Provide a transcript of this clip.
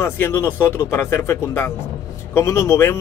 Haciendo nosotros para ser fecundados? ¿Cómo nos movemos?